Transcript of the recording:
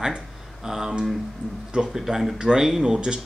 Drop it down a drain or just